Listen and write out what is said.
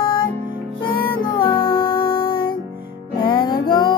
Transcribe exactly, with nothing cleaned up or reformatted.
In the line, and I go.